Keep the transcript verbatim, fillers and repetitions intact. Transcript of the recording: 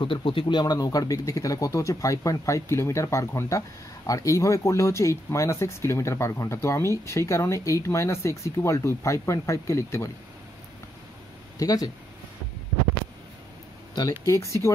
স্রোতের প্রতিকূলে আমরা নৌকার বেগ দেখি, তাহলে কত হচ্ছে? Five point five kilometre per ঘন্টা। আর এইভাবে করলে হচ্ছে eight minus x kilometre per ঘন্টা। তো আমি সেই কারণে eight minus x equal to five point ফাইভকে লিখতে পারি, ঠিক আছে? তাহলে এক্স ইকুয়াল।